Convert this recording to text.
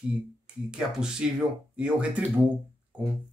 que é possível e eu retribuo com